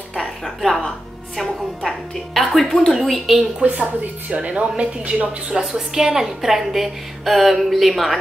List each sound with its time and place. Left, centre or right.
0.2 s a sound: centre
0.8 s a woman's voice: centre
3.6 s a woman's voice: right
5.7 s a woman's voice: centre